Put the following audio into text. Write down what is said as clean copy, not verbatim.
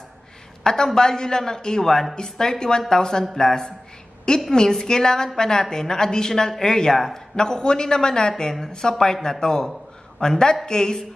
At ang value lang ng A1 is 31,000 plus, it means kailangan pa natin ng additional area na kukunin naman natin sa part na to. On that case,